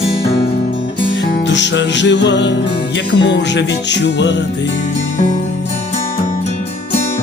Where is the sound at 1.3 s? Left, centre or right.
Left.